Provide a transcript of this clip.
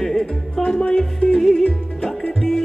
Ar mai fi dacă.